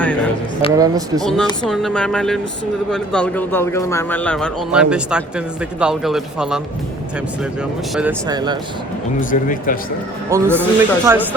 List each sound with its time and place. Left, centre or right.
0.7 s a man's voice: centre
1.2 s a man's voice: centre
7.9 s a man's voice: centre
9.3 s speech: left
10.2 s a man's voice: centre